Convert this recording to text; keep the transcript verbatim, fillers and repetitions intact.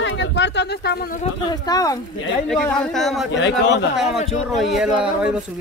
En el cuarto donde estábamos nosotros estaban. Y ahí es que cuando estábamos, ¿Y ahí qué onda? Estábamos churros y él lo agarró y lo subió.